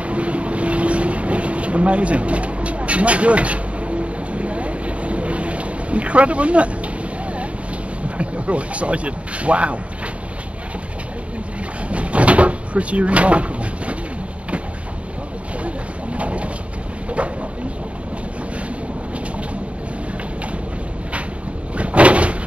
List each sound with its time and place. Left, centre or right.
0.0 s boat: right
8.2 s speech: right
11.9 s cupboard open or close: right
15.6 s pigeon: right
17.1 s a sound: right
21.7 s door: right